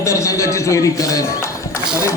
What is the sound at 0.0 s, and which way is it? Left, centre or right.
A man's voice, left.